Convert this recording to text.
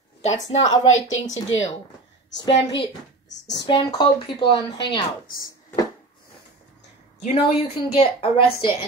That's not a right thing to do. Spam code people on Hangouts. You know you can get arrested.